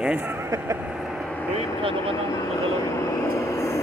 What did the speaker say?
Yan. Uy, masyado ka nang magalaw.